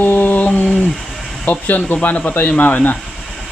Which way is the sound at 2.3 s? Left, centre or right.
Left.